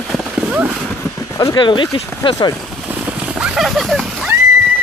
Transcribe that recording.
Also Kevin, richtig festhalten.